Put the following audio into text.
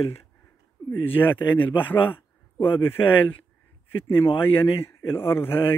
جهة عين البحرة، وبفعل فتنة معينة الأرض هاي.